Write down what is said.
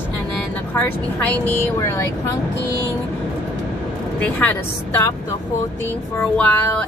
And then the cars behind me were like honking. They had to stop the whole thing for a while.